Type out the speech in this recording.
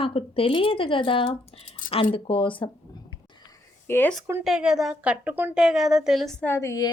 నాకు తెలియదు కదా, అందుకోసం. వేసుకుంటే కదా, కట్టుకుంటే కదా తెలుస్తుంది.